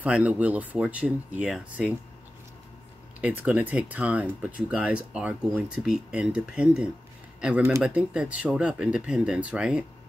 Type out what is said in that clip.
Find the Wheel of Fortune. Yeah, see? It's going to take time, but you guys are going to be independent. And remember, I think that showed up, independence, right?